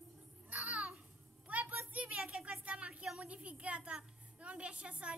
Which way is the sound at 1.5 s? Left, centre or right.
Right.